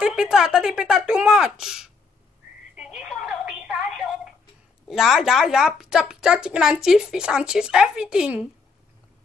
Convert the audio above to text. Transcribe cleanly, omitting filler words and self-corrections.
Pizza, 30 pizza too much. Is this from the pizza shop? Yeah. Pizza, pizza, chicken and cheese, fish and cheese, everything.